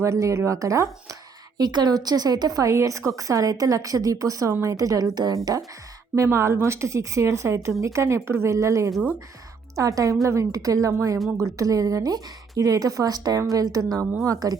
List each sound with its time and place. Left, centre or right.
0.0 s a woman's voice: right
1.5 s a woman's voice: right
2.7 s a woman's voice: right
6.2 s a woman's voice: right